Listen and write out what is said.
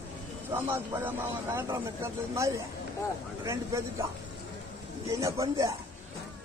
சோமாஸ் படம் அவன் வெங்கட்ராம பேசுறது மாதிரி ரெண்டு பேத்துட்டான். இங்க என்ன பண்ணுது?